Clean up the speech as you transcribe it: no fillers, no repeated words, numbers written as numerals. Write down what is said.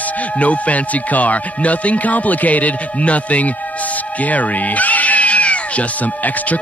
No fancy car, nothing complicated, nothing scary. Just some extra.